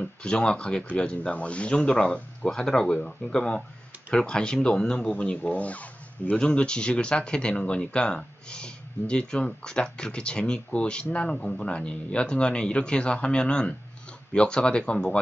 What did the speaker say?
부정확하게 그려진다, 뭐 이 정도라고 하더라고요. 그러니까 뭐 별 관심도 없는 부분이고 요 정도 지식을 쌓게 되는 거니까 이제 좀 그닥 그렇게 재밌고 신나는 공부는 아니에요. 여하튼간에 이렇게 해서 하면은 역사가 됐건 뭐가.